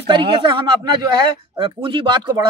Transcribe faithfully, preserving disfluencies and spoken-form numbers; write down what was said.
इस तरीके से हम अपना जो है पूंजीवाद को बढ़ा।